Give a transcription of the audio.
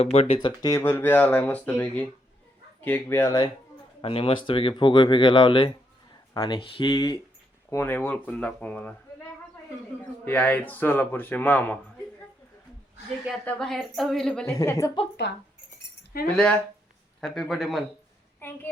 बड्डेचा टेबल बी आलाय मस्तपैकी, केक बी आलाय आणि मस्तपैकी फुगे फिगे लावले. आणि ही कोण आहे ओळखून दाखव मला. हे आहेत सोलापूरचे मामा. जे की आता बाहेर अवेलेबल आहे, त्याचा पप्पा. पिल्या, हॅपी बर्थडे म्हण. Thank you.